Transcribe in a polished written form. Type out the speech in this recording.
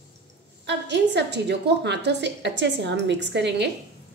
अब इन सब चीज़ों को हाथों से अच्छे से हम मिक्स करेंगे।